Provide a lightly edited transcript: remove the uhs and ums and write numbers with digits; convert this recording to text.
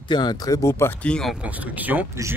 Un très beau parking en construction.